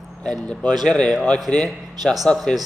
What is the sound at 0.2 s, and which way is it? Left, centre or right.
A man's voice, centre.